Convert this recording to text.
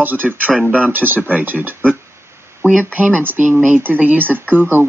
Positive trend anticipated. We have payments being made through the use of Google.